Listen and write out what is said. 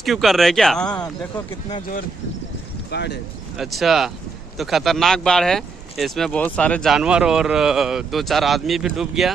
क्यों कर रहे हैं क्या? हाँ देखो कितना जोर बाढ़ है। अच्छा, तो खतरनाक बाढ़ है, इसमें बहुत सारे जानवर और दो चार आदमी भी डूब गया।